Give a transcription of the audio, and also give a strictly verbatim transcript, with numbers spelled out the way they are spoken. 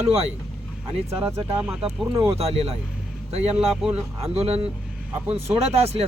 चालू आहे आणि चराचं काम आता पूर्ण होत आलेलं आहे. तर यांना आपण आंदोलन आपण सोडत असल्या.